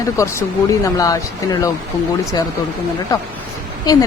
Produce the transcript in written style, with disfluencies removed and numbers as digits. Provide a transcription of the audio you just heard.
എന്നിട്ട് കുറച്ചും കൂടി നമ്മൾ ആവശ്യത്തിനുള്ള ഉപ്പും കൂടി ചേർത്ത് കൊടുക്കുന്നുണ്ട് കേട്ടോ. എന്നിട്ട്.